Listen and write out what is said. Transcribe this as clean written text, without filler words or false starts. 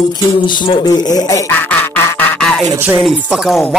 King smoke they A, I, ain't a tranny, fuck on.